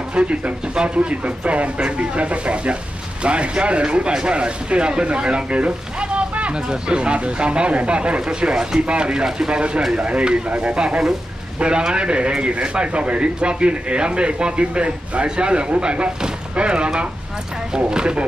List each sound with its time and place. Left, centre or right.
0.1 s speech: right